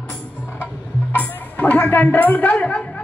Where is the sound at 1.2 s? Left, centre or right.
Left.